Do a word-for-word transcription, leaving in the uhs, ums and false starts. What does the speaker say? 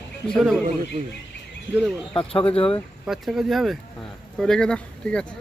জোরে বলো, জোরে বলো। পাঁচ ছ কেজি হবে। পাঁচ ছ কেজি হবে? হ্যাঁ। তো রেখে দাও, ঠিক আছে।